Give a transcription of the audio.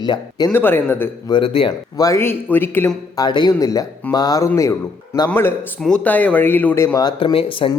എന്ന് പറയുന്നത് വെറുതെയാണ്. വഴി ഒരിക്കലും അടയുന്നില്ല, മാറുന്നേയുള്ളൂ. നമ്മൾ സ്മൂത്തായ വഴിയിലൂടെ മാത്രമേ.